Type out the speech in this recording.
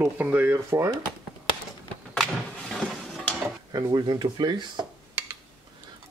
Open the air fryer and we're going to place.